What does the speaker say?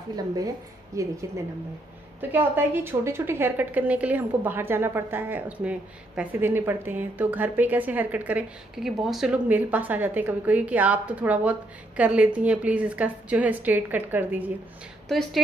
लंबे हैं, ये देखिए इतने लंबे हैं। तो क्या होता है कि छोटे छोटे हेयर कट करने के लिए हमको बाहर जाना पड़ता है, उसमें पैसे देने पड़ते हैं। तो घर पे कैसे हेयर कट करें, क्योंकि बहुत से लोग मेरे पास आ जाते हैं कभी कभी कि आप तो थोड़ा बहुत कर लेती हैं, प्लीज़ इसका जो है स्ट्रेट कट कर दीजिए। तो स्ट्रेट